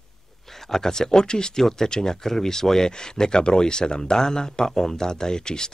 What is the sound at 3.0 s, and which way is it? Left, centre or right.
Speech, left.